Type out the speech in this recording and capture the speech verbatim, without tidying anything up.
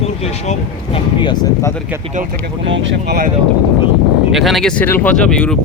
যেসব কান্ট্রি আছে, তাদের ক্যাপিটাল থেকে কোনো অংশে ফালায় দেওয়া হতো। এখানে কি সেটেল হওয়া যাবে ইউরোপ?